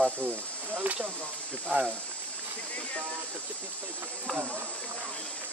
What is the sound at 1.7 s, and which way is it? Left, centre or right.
Speech, right.